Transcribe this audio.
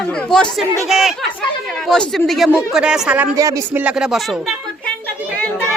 পশ্চিম দিকে মুখ করে সালাম দেয়া বিসমিল্লাহ করে বসো।